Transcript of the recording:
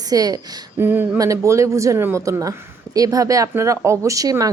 মানে বলে বোঝানোর মতো না। এভাবে আপনারা অবশ্যই।